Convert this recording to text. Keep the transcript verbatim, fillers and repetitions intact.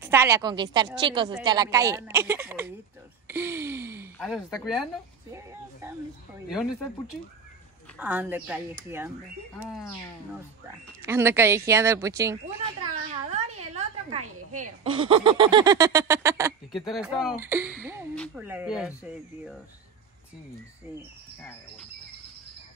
Sale a conquistar chicos usted a la calle. ¿Ah, los está cuidando? Sí, ya están mis pollitos. ¿Y dónde está el Puchi? Anda callejeando. Ah. No está. Anda callejeando el Puchín. Uno trabajador y el otro callejero. ¿Y qué tal ha estado? Bien, por la gracia de Dios. Sí. Sí. Ay, abuelita.